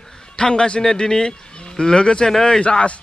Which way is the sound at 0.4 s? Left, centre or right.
Left.